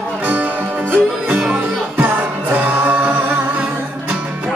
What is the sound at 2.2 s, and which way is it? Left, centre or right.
A capella, right.